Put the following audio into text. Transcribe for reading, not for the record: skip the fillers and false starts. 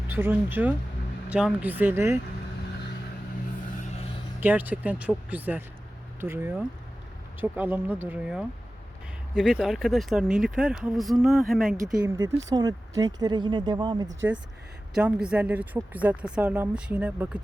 Turuncu cam güzeli gerçekten çok güzel duruyor. Çok alımlı duruyor. Evet arkadaşlar, Nilüfer havuzuna hemen gideyim dedim. Sonra renklere yine devam edeceğiz. Cam güzelleri çok güzel tasarlanmış. Yine bakacağım.